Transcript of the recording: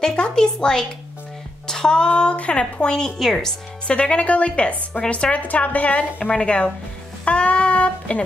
They've got these like tall, kind of pointy ears. So they're gonna go like this. We're gonna start at the top of the head and we're gonna go up and